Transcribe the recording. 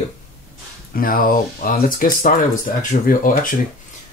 Now, let's get started with the actual review. Oh, actually,